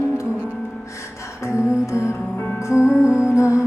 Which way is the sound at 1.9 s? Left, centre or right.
Left.